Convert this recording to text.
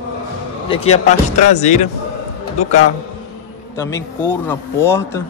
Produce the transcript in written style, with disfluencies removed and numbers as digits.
E aqui a parte traseira do carro. Também couro na porta.